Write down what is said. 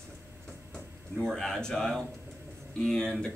nor agile, and the